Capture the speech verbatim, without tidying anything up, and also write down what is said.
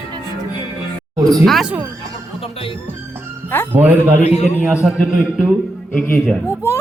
করছি। আসুন। বরের গাড়িটিকে নিয়ে আসার জন্য একটু এগিয়ে যান।